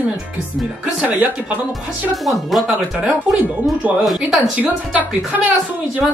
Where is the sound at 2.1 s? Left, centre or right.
Centre.